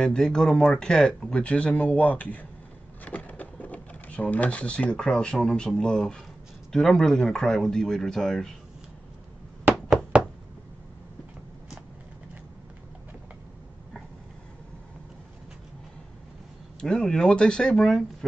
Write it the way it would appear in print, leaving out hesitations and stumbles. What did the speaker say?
Did go to Marquette, which is in Milwaukee. So nice to see the crowd showing him some love. Dude, I'm really going to cry when D-Wade retires. You know what they say, Brian.